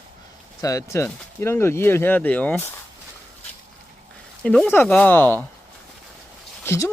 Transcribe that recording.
자, 여튼 이런 걸 이해를 해야 돼요. 이 농사가 기준.